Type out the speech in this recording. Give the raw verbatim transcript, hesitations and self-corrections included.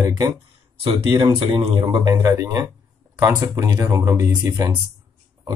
இருக்குது. ஸோ தியரம்னு சொல்லி நீங்கள் ரொம்ப பயந்துடாதீங்க. கான்செப்ட் புரிஞ்சுட்டா ரொம்ப ரொம்ப ஈஸி ஃப்ரெண்ட்ஸ்.